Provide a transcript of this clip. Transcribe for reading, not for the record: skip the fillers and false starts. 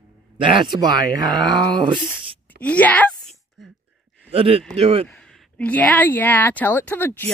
That's my house. Yes! I didn't do it. Yeah, tell it to the judge.